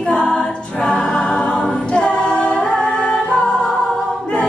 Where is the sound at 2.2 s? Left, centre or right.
Left.